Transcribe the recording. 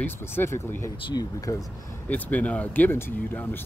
He specifically hates you because it's been given to you to understand.